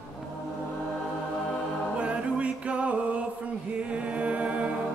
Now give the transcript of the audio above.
Where do we go from here?